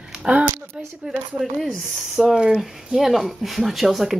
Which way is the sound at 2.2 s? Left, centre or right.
Centre.